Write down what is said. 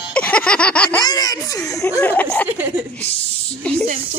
I did it! You said.